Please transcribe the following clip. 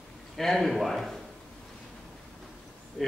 And in life.